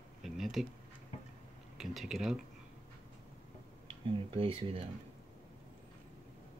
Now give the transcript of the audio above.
Magnetic. You can take it out and replace with a.